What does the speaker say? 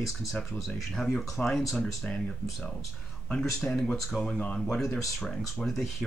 Conceptualization, have your clients understanding of themselves, understanding what's going on, what are their strengths, what are they